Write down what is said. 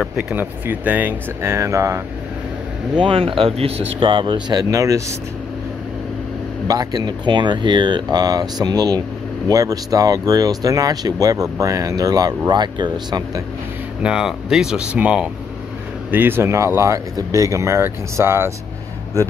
Picking up a few things, and one of you subscribers had noticed back in the corner here some little Weber style grills. They're not actually Weber brand, they're like Reiker or something. Now these are small. These are not like the big American size. The